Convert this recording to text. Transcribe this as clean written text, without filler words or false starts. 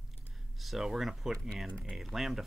So we're going to put in a Lambda